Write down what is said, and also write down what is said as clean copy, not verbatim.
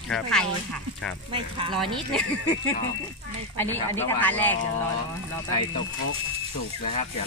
ครับ ไทยค่ะ ครับ ไม่ รอนิดนึง อันนี้กระทะแรกเดี๋ยวรอแป๊บ ไข่ตกครกสุกนะครับเดี๋ยว